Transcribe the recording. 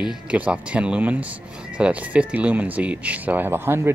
gives off 10 lumens, so that's 50 lumens each. So I have 100